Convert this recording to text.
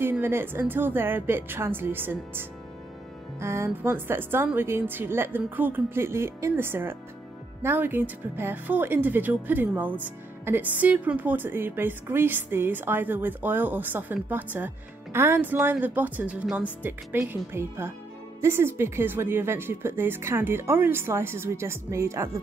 Minutes until they're a bit translucent. And once that's done, we're going to let them cool completely in the syrup. Now we're going to prepare 4 individual pudding moulds, and it's super important that you both grease these either with oil or softened butter and line the bottoms with non-stick baking paper. This is because when you eventually put those candied orange slices we just made at the